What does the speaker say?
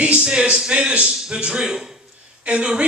He says, finish the drill. And the